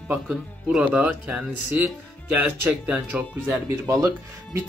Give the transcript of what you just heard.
Bakın burada kendisi gerçekten çok güzel bir balık. Bir